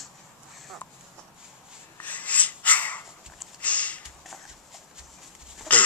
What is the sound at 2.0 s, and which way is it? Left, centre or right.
Sneeze, centre.